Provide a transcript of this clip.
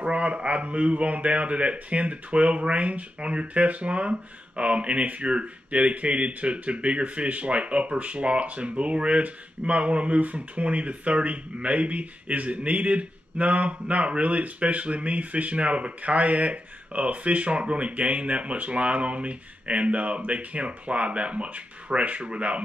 Rod, I'd move on down to that 10 to 12 range on your test line. And if you're dedicated to bigger fish like upper slots and bullreds, you might want to move from 20 to 30 maybe. Is it needed? No, not really, especially me fishing out of a kayak. Fish aren't going to gain that much line on me, and they can't apply that much pressure without